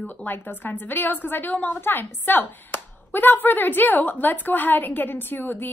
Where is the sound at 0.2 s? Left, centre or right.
Left.